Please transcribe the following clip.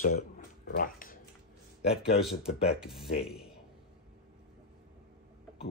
So, right. That goes at the back there. Cool.